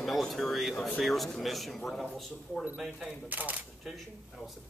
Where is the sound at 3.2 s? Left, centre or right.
Right.